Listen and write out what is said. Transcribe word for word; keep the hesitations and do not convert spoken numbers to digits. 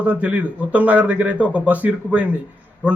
తెలియదు. ఉత్తమ్ నగర్ దగ్గర అయితే ఒక బస్సు ఇరుక్కుపోయింది. రెండు.